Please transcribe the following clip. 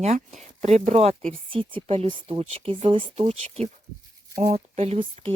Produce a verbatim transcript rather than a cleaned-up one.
Прибрати всі ці пелюсточки з листочків. От, пелюстки.